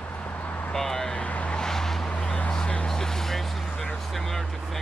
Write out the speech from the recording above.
By situations that are similar to things.